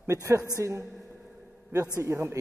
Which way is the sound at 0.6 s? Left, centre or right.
Right.